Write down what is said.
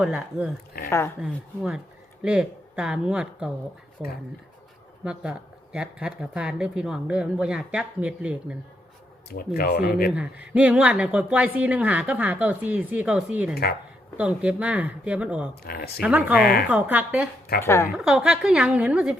ละเออ ค่ะ งวดเลขตามงวดเก่าก่อนมักกะจัดขัดกับพานเด้อพี่น้องเด้อมันบ่ยากจักเม็ดเลขนั่น งวดเก่า นี่ เนาะ 415นี่งวดน่ะข่อยปล่อย415กับ594 494นั่น ครับ ต้องเก็บมาเทียมันออก สี่ ถ้ามันเข้า หนึ่งห้า มันเข้าคักเด้ ครับผม มันเข้าคักคือหยังเห็นมันสิ